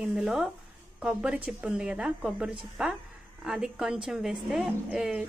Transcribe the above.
ఇందులో కొబ్బరి చిప్ప ఉంది కదా, కొబ్బరి చిప్ప అది కొంచెం వేస్తే.